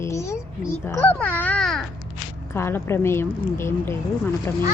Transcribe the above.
ఇంకా కాలప్రమేయం, ఇంకేం లేదు, మన ప్రమేయం.